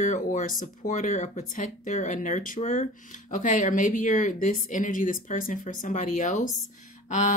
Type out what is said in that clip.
Or a supporter, a protector, a nurturer, okay? Or maybe you're this energy, this person for somebody else.